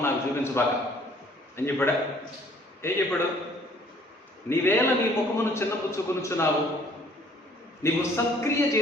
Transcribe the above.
నాకు చూపించబాక అని చెప్పాడా? ఏం చెప్పాడు? నీవేళ నీ ముఖమును చిన్నపుచ్చుకొనుచున్నావు, నీవు సత్క్రియ.